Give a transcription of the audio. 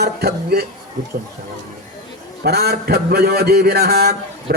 కూర్చోండి. పరార్థద్వయో జీవినః.